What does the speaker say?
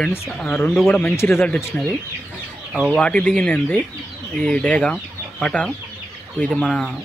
Friends, ఆ రెండు కూడా మంచి రిజల్ట్ వచ్చినది. వాటికి దిగింది ఈ డేగా పట. ఇది మన.